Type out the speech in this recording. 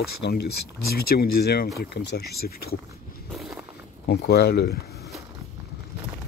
C'est dans le 18e ou 19e, un truc comme ça, je sais plus trop. Donc voilà le.